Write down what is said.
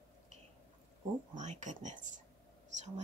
Okay. Oh my goodness. So much.